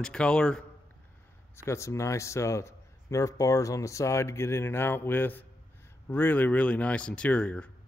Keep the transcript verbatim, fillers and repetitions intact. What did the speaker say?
Color. It's got some nice uh, Nerf bars on the side to get in and out with. Really, really nice interior.